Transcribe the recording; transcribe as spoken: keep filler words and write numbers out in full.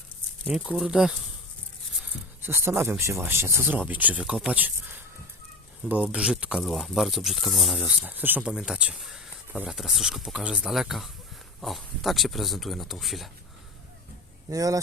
I kurde, zastanawiam się właśnie, co zrobić, czy wykopać, bo brzydka była, bardzo brzydka była na wiosnę. Zresztą pamiętacie. Dobra, teraz troszkę pokażę z daleka. O, tak się prezentuje na tą chwilę. Niewiele.